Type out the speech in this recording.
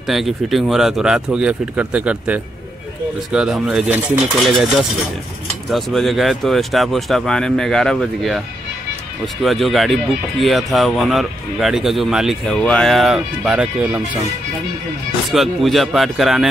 हैं कि फिटिंग हो रहा है तो रात हो गया फिट करते करते। उसके बाद हम लोग एजेंसी में चले गए 10 बजे। 10 बजे गए तो स्टाफ आने में 11 बज गया। उसके बाद जो गाड़ी बुक किया था ओनर, गाड़ी का जो मालिक है, वो आया 12 के लमसम। उसके बाद पूजा पाठ कराने।